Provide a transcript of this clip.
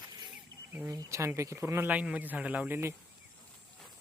आणि छानपैकी पूर्ण लाईनमध्ये झाडं लावलेली.